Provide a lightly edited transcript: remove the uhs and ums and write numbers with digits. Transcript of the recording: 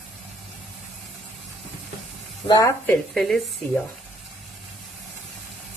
و فلفل سیاه.